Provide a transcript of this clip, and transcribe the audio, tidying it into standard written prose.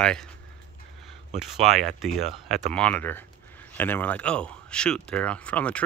Would fly at the monitor, and then we're like, oh shoot, they're on the tree.